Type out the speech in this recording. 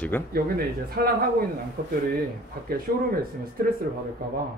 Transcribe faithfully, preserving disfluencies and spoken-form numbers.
지금? 여기는 이제 산란하고 있는 암컷들이 밖에 쇼룸에 있으면 스트레스를 받을까봐.